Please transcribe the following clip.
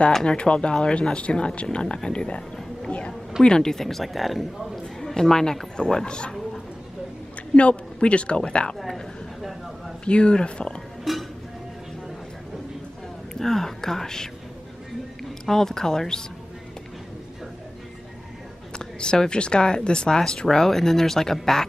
That, and they're $12, and that's too much, and I'm not going to do that. Yeah. We don't do things like that in my neck of the woods. Nope, we just go without. Beautiful. Oh gosh. All the colors. So we've just got this last row, and then there's like a back